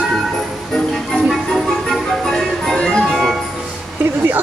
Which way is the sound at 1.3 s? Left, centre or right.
Centre.